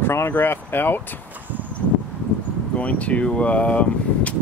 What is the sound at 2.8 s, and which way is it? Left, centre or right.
Speech, left.